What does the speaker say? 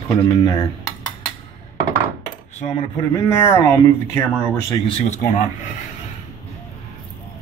Put them in there. So I'm going to put them in there, and I'll move the camera over so you can see what's going on.